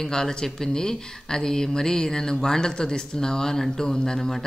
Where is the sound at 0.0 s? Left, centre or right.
Centre.